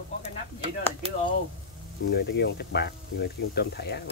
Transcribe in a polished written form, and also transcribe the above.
Có cái nắp vậy đó là chữ ô. Người ta kêu con tép bạc, người ta kêu con tôm thẻ.